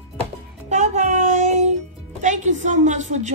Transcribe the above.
Bye-bye. Thank you so much for joining.